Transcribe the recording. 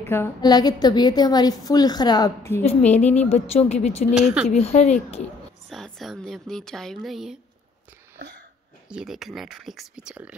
हालांकि तबीयत हमारी फुल ख़राब थी, सिर्फ मेरी नहीं बच्चों की भी, जुनैद की भी, हर एक की। साथ साथ हमने अपनी चाय बनाई है। ये देखें नेटफ्लिक्स भी चल रहा है।